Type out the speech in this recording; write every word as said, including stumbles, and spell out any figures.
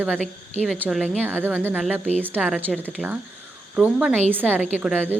வதக்கி வச்சோம் இல்லைங்க, அதை வந்து நல்லா பேஸ்ட்டாக அரைச்சி எடுத்துக்கலாம். ரொம்ப நைஸாக அரைக்கக்கூடாது.